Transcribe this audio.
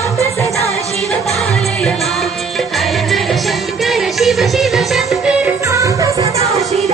Sadashiva పాలయ మాం. హర హర శంకర శివ శివ శంకర సాంబ సదాశివ.